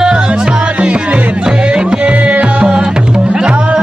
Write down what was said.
छातीले टेकेर।